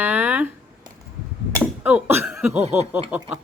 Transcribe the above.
โอ้